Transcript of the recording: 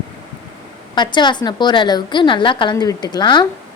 பச்சை வாசனை போகிற அளவுக்கு நல்லா கலந்து விட்டுக்கலாம்.